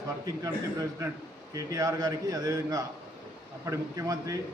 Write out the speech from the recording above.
Working committee president KTR గారికి, అదేవిధంగా అప్పటి ముఖ్యమంత్రి.